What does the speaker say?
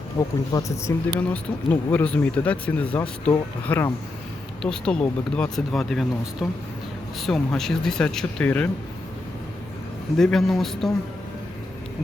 Окунь 27,90. Ну, ви розумієте, да, ціни за 100 грам. Товстолобик 22,90. Сьомга 64,90.